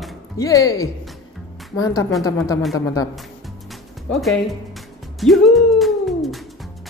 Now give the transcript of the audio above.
Yeay. Mantap, mantap, mantap, mantap, mantap. Oke. Yuhu.